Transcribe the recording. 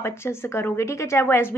अच्छे से करोगे, ठीक है, चाहे वो एस।